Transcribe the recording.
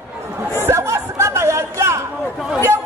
Sɛ wɔsi mama yɛnyɛ a, yɛ.